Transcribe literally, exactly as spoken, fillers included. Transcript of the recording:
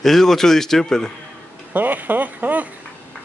It just looks really stupid.